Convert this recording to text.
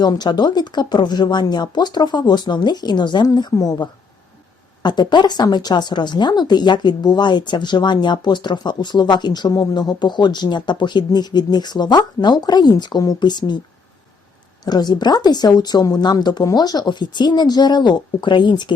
Ознайомча довідка про вживання апострофа в основних іноземних мовах. А тепер саме час розглянути, як відбувається вживання апострофа у словах іншомовного походження та похідних від них словах на українському письмі. Розібратися у цьому нам допоможе офіційне джерело – Український